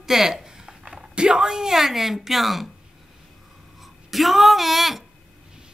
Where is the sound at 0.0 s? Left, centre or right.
Centre.